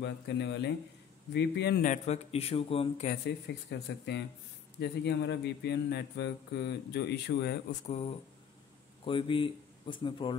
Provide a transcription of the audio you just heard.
बात करने वाले हैं VPN network issue को हम कैसे फिक्स कर सकते हैं। जैसे कि हमारा VPN network जो इशू है उसको कोई भी उसमें प्रॉब्लम।